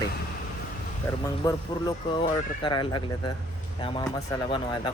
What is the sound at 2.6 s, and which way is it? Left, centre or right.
Speech, centre.